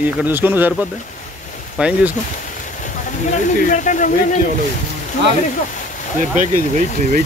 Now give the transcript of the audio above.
ఇక్కడ చూసుకో, నువ్వు సరిపోద్ది. పైన చూసుకో. Package wait.